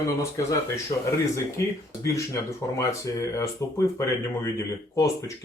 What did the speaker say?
Впевнено сказати, що ризики збільшення деформації стопи в передньому відділі косточки.